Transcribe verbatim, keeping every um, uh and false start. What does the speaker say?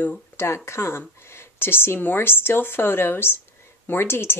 dot com to see more still photos, more details.